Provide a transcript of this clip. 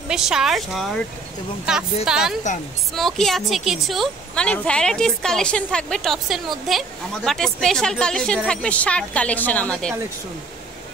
Shirt এবং কাফতান, smoky আছে কিছু, মানে ভ্যারাইটিস কালেকশন থাকবে টপসের মধ্যে, but special collection থাকবে শার্ট কালেকশন আমাদের। কালেকশন।